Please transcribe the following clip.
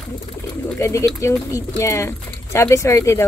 Magkadikit yung feet niya. Sabi swerte daw.